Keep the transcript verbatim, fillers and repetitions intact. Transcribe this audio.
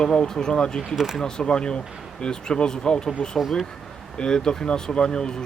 Utworzona dzięki dofinansowaniu z przewozów autobusowych, dofinansowaniu z